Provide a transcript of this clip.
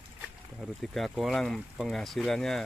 Baru 3 kolam penghasilannya.